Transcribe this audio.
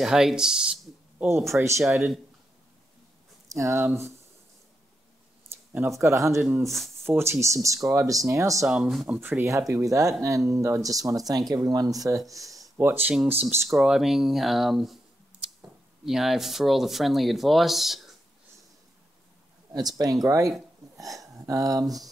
Your hates, all appreciated. And I've got 140 subscribers now, so I'm pretty happy with that. And I just want to thank everyone for watching, subscribing, you know, for all the friendly advice. It's been great.